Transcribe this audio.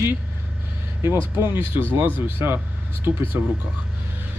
І у вас повністю злазить вся ступиця в руках.